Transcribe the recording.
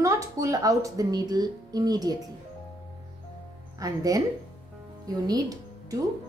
Not pull out the needle immediately. And then you need to